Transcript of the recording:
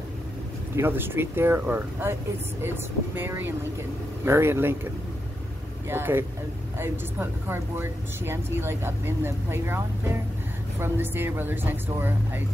Do you know the street there, or? It's Mary and Lincoln. Mary and Lincoln. Yeah. Okay. I just put a cardboard shanty like up in the playground there from the Stater Brothers next door. I